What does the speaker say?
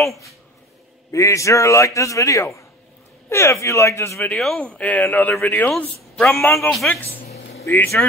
Be sure to like this video. If you like this video and other videos from MongoFix, be sure